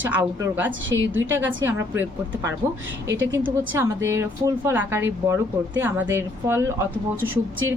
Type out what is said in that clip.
Outdoor গাছ, সেই দুইটা গাছই আমরা প্রয়োগ করতে পারবো। এটা কিন্তু হচ্ছে আমাদের ফুল ফল আকারে বড় করতে, আমাদের ফল অথবা হচ্ছে সবজির।